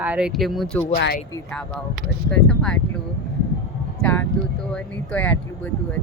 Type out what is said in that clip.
એટલે હું જોવા આવી હતી ધાબા ઉપર, કસમ આટલું ચાંદુ તો નહીં તોય આટલું બધું.